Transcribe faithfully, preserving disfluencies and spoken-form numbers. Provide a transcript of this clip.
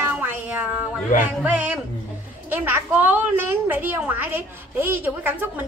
Ngoài ngoài ban với em. Em đã cố nén để đi ra ngoài để để dùng cái cảm xúc mình.